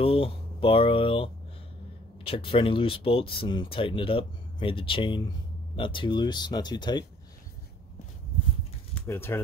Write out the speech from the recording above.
Bar oil, checked for any loose bolts and tightened it up. Made the chain not too loose, not too tight. I'm gonna turn